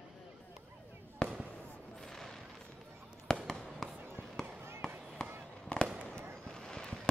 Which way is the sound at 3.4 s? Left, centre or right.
Centre.